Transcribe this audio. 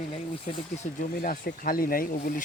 নাই, ওই সাইডে কিছু জমিন আছে খালি নাই, ওগুলি।